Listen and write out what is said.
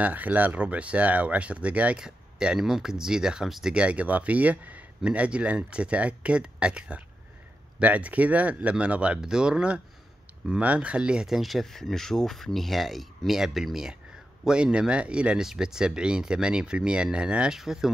خلال ربع ساعة أو 10 دقائق، يعني ممكن تزيدها 5 دقائق إضافية من أجل أن تتأكد أكثر. بعد كذا لما نضع بذورنا ما نخليها تنشف نشوف نهائي 100%، وإنما إلى نسبة 70-80% أنها ناشفة، ثم.